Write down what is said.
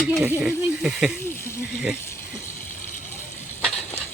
ગેલું થઈ ગયું.